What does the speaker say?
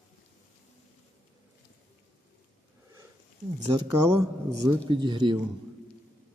Дзеркало з підігрівом.